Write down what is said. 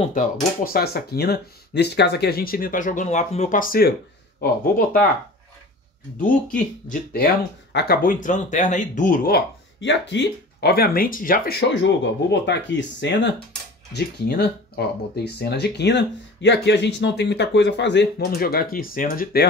Ó, vou forçar essa quina. Neste caso aqui a gente ainda tá jogando lá pro meu parceiro. Ó, vou botar Duque de terno. Acabou entrando terno aí duro, ó. E aqui, obviamente, já fechou o jogo, ó. Vou botar aqui sena de quina, ó, botei sena de quina. E aqui a gente não tem muita coisa a fazer. Vamos jogar aqui sena de terno.